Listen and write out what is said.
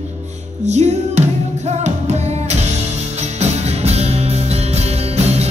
You will come back.